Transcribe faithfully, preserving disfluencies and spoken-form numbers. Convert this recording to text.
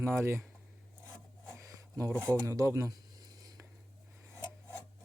Погнали. Но рукою неудобно.